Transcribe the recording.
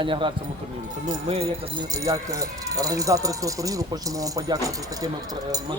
Гра в цьому турнірі. Тому ми, як організатори цього турніру, хочемо вам подякувати такими.